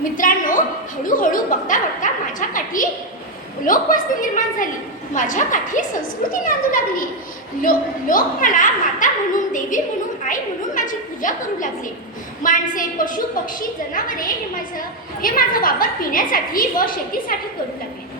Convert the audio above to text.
मित्रांनो, हळूहळू बघता बघता माझ्या काठी लोकवस्ती निर्माण झाली. माझ्या काठी संस्कृती नांदू लागली. लोक मला माता म्हणून, देवी म्हणून, आई म्हणून माझी पूजा करू लागले. माणसे, पशु, पक्षी, जनावरे हे माझा वापर पिण्यासाठी व शेतीसाठी करू लागले.